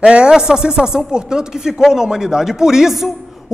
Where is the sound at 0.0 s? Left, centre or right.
Centre.